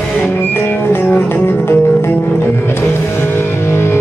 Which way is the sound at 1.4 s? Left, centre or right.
Left.